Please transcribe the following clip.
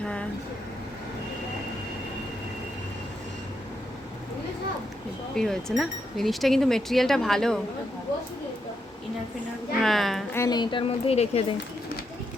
হ্যাঁ, হেব্বি হয়েছে না জিনিসটা, কিন্তু মেটেরিয়ালটা ভালো। ইনার ফিনার। হ্যাঁ, এটার মধ্যেই রেখে দে।